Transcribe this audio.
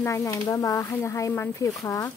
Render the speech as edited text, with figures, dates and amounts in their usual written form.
Nai nai ba haino hai manphiyokha.